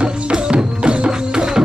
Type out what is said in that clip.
(no speech)